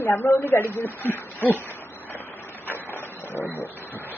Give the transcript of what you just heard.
நம்மள வந்து கடிக்குது. ஆமா.